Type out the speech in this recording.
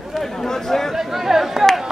Come on, Sam.